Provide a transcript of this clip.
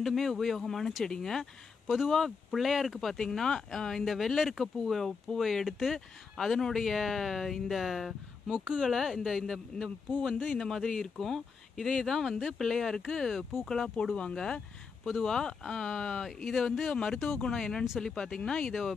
ரெண்டுமே உபயோகமான செடிங்க. பொதுவாக பிள்ளையாருக்கு பார்த்தீங்கன்னா இந்த வெள்ளை இருக்க பூவை எடுத்து அதனுடைய இந்த மொக்குகளை இந்த இந்த இந்த பூ வந்து இந்த மாதிரி இருக்கும். இதே தான் வந்து பிள்ளையாருக்கு பூக்களாக போடுவாங்க பொதுவாக. இதை வந்து மருத்துவ குணம் என்னன்னு சொல்லி பார்த்தீங்கன்னா, இதை